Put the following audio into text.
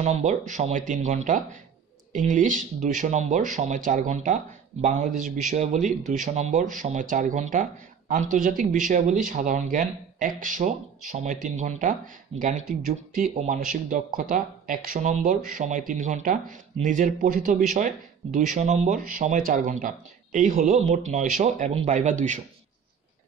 নম্বর, সময় 3 ঘন্টা। ইংলিশ 200 নম্বর, সময় 4 ঘন্টা। বাংলাদেশ বিষয়াবলী 200 নম্বর, সময় 4 ঘন্টা। আন্তর্জাতিক বিষয়াবলী সাধারণ জ্ঞান 100, সময় 3 ঘন্টা। গাণিতিক যুক্তি ও মানসিক দক্ষতা 100 নম্বর, সময় 3 ঘন্টা। নিজের পঠিত বিষয় 200 নম্বর, সময় 4 ঘন্টা। এই হলো মোট 900 এবং ভাইভা 200।